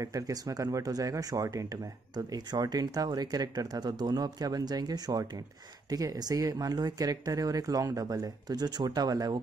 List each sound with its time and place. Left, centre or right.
0.0 s speech: right